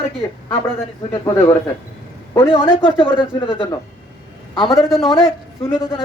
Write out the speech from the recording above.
কি আমরা জানি সুন্নিয়ত প্রচার করেছেন। উনি অনেক কষ্ট করেছেন সুন্নিয়তের জন্য, আমাদের জন্য অনেক সুন্নিয়তের জন্য।